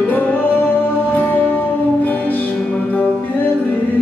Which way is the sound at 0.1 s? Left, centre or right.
Left.